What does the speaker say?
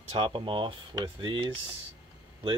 Top them off with these.